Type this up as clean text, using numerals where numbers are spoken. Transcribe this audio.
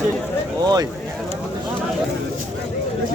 Oy.